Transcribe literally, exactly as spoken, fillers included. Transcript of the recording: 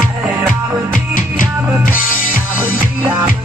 I'm a dee, I'm a